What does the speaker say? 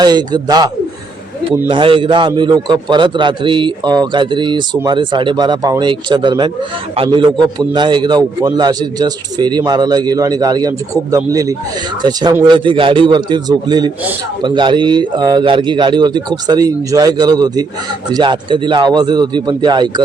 एकदा आम्ही लोक परत रात्री काहीतरी सुमारे 12:30 12:45च्या दरम्यान आम्ही लोक पुन्हा एकदा उपवनला अशी जस्ट फेरी मारायला गेलो आणि गाडी आमची खूप दमलेली, त्याच्यामुळे ती गाडीवरती झोपलेली. पण गार्गी गाडीवरती खूप सारी एन्जॉय करत होती. तिच्या आत्या तिला आवाज देत होती, पण ती ऐकत.